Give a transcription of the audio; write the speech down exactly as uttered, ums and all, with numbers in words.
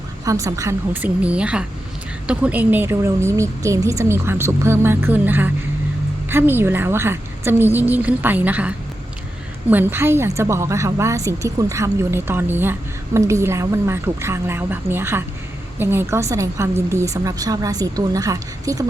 ความสำคัญของสิ่งนี้อะค่ะ ตัวคุณเองในเร็วๆนี้มีเกณฑ์ที่จะมีความสุขเพิ่มมากขึ้นนะคะ ถ้ามีอยู่แล้วอะค่ะ จะมียิ่งยิ่งขึ้นไปนะคะ เหมือนไพ่อยากจะบอกอะค่ะว่าสิ่งที่คุณทำอยู่ในตอนนี้อะมันดีแล้วมันมาถูกทางแล้วแบบนี้ค่ะ ยังไงก็แสดงความยินดีสำหรับชาวราศีตุลนะคะ ที่กำ